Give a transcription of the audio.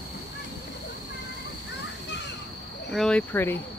Really pretty.